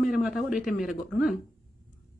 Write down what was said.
Mere ma ta waɗo e temmere goɗɗo nani.